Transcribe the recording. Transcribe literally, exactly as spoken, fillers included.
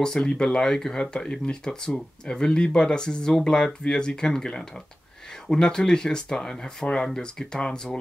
Große Liebelei gehört da eben nicht dazu. Er will lieber, dass sie so bleibt, wie er sie kennengelernt hat. Und natürlich ist da ein hervorragendes Gitarrensolo.